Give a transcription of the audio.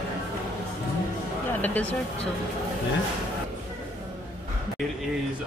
Yeah, the dessert too. Yeah. It is